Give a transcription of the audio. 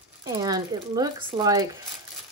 And it looks like